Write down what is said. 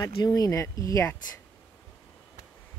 Not doing it yet.